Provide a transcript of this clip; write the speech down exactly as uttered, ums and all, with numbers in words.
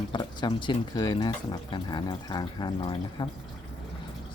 ประจำเช่นเคยนะสำหรับการหาแนวทางฮานอยนะครับ